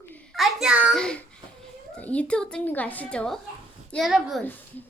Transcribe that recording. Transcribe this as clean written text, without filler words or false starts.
안녕. 자, 유튜브 찍는 거 아시죠? 여러분.